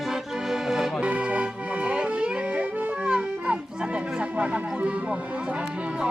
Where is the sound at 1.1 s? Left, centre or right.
Right.